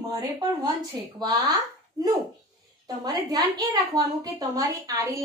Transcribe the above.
મારે પણ 1 છેકવાનું. તમારે ધ્યાન એ રાખવાનું કે તમારી આડી.